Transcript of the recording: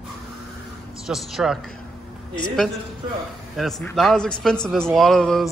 It's just a truck. It is just a truck. And it's not as expensive as a lot of those.